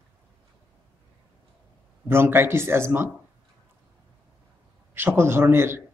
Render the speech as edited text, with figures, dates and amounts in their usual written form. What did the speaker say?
Bronchitis, asthma, সকল ধরনের।